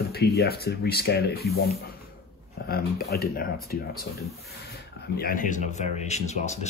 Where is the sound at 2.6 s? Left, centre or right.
Left.